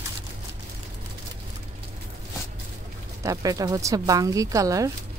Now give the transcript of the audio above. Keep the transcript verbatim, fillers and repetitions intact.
তারপর এটা হচ্ছে বাঙ্গি কালার।